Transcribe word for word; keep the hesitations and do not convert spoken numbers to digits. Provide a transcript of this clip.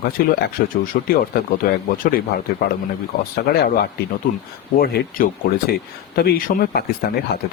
ছিল একশো চৌষট্টি, অর্থাৎ গত এক বছরে ভারতের পারমাণবিক অস্ত্রাগারে আরও আটটি নতুন ওয়ারহেড যোগ করেছে। তবে এই সময় পাকিস্তানের হাতে।